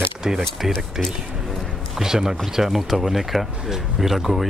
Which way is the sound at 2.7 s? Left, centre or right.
Centre.